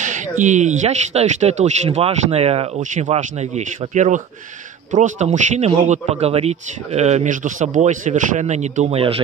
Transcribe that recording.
И я считаю, что это очень важная вещь. Во-первых, просто мужчины могут поговорить между собой, совершенно не думая о